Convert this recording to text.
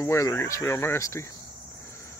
The weather gets real nasty.